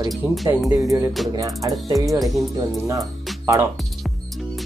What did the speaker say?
ஒரு ஹிண்ட்டை இந்த வீடியோவிலே கொடுக்குறேன். அடுத்த வீடியோவில் ஹிண்ட் வந்தீங்கன்னா படம்.